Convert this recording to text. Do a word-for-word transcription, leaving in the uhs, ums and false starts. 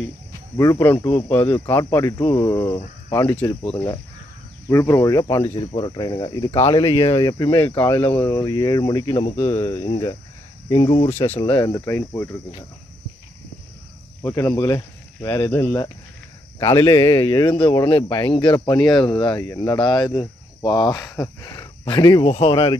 Villupuram to அது Katpadi to Pondicherry போகுதுங்க. விழுப்புரம் வழியாக பாண்டிச்சேரி போகிற ட்ரெயினுங்க இது. காலையில் ஏ எப்பயுமே காலையில் ஒரு ஏழு மணிக்கு நமக்கு இங்கே எங்கள் ஊர் ஸ்டேஷனில் இந்த ட்ரெயின் போயிட்டுருக்குங்க. ஓகே நண்பர்களே, வேறு எதுவும் இல்லை. காலையிலே எழுந்த உடனே பயங்கர பனியாக இருந்ததா, என்னடா இது பா பனி ஓவராக இருக்குது.